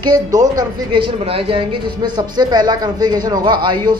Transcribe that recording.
के दो कॉन्फ़िगरेशन बनाए जाएंगे, जिसमें सबसे पहला कॉन्फ़िगरेशन होगा IOC।